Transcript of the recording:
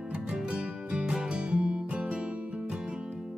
(no speech)